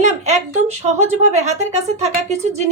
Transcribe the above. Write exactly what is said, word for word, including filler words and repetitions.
একদম সহজভাবে হাতের কাছে থাকা কিছু জিনিস।